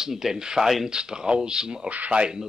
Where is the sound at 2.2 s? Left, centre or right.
Centre.